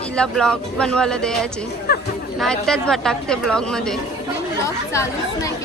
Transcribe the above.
हिला ब्लॉग बनवायला द्यायचे नाही, त्याच भटाकते ब्लॉगमध्ये. ब्लॉग चालूच नाही.